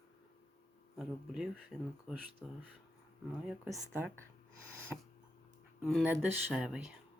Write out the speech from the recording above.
Рублів він коштував. Ну, якось так. Не дешевий.